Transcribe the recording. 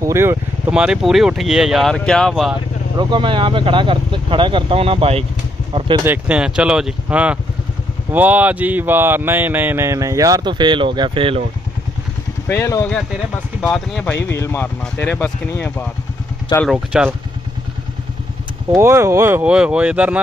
पूरी तुम्हारी पूरी उठ गई है यार, क्या बात। रुको, मैं यहाँ पे खड़ा करता हूँ ना बाइक और फिर देखते हैं। चलो जी, हाँ, वाह जी वाह। नहीं नहीं नहीं नहीं यार, तो फेल हो गया, फेल हो गया, फेल हो गया। तेरे बस की बात नहीं है भाई, व्हील मारना तेरे बस की नहीं है बात। चल रुक, चल। ओए होए होए होए, इधर ना।